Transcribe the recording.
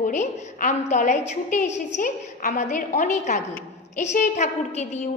করে আমতলায় ছুটে এসেছে আমাদের অনেক আগে। এসেই ঠাকুরকে দিয়ে।